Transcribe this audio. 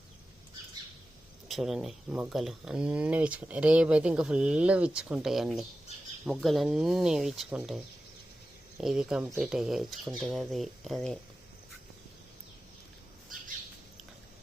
చూడండి మొగ్గలు అన్నీ విచ్చుకుంటాయి. రేపైతే ఇంకా ఫుల్ విచ్చుకుంటాయి అండి, మొగ్గలు అన్నీ విచ్చుకుంటాయి. ఇది కంప్లీట్ అయ్యి విచ్చుకుంటుంది. అది అది.